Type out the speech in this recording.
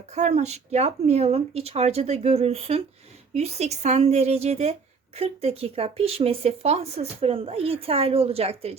Karmaşık yapmayalım. İç harcı da görülsün. 180 derecede 40 dakika pişmesi fansız fırında yeterli olacaktır.